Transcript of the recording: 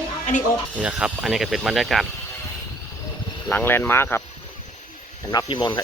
อันนี้อบ นี่นะครับ อันนี้ก็เป็นบรรยากาศ หลังแลนด์มาร์คครับ แลนด์มาร์คพิมลครับ